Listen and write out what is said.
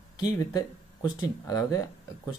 Key with question, அதாவது.